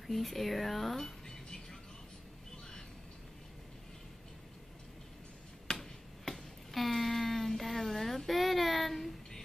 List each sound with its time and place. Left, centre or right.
0.0 s speech: centre
1.2 s music: centre
5.7 s finger snapping: centre
6.7 s a sound: centre
8.3 s child singing: centre